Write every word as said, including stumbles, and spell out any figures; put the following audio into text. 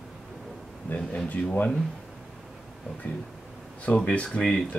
Then N G one. Okay, so basically the